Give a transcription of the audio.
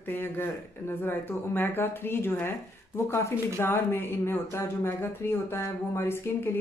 हैं अगर नज़र आए तो ओमेगा 3 जो है वो काफ़ी मिकदार में इनमें होता है। जो ओमेगा 3 होता है वो हमारी स्किन के लिए।